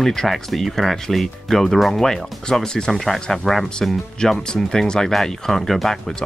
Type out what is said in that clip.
Only tracks that you can actually go the wrong way on. Because obviously some tracks have ramps and jumps and things like that you can't go backwards on.